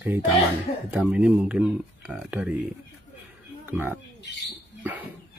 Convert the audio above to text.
Kehitaman hitam ini mungkin dari kena.